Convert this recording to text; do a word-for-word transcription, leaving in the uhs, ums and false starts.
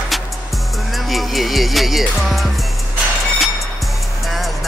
Yeah, yeah, yeah, yeah, yeah.